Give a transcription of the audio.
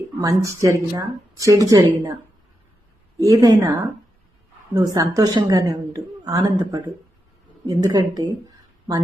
మంచి జరిగినా చెడు జరిగినా ఏదైనా నువ్వు సంతోషంగానే ఉండు, ఆనందపడు. ఎందుకంటే.